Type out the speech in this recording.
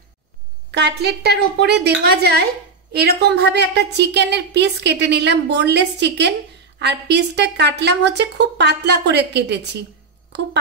কাটলেটটার ওপরে দেওয়া যায় এরকমভাবে একটা চিকেনের পিস কেটে নিলাম, বোনলেস চিকেন। আর পিসটা কাটলাম হচ্ছে খুব পাতলা করে কেটেছি, খুব।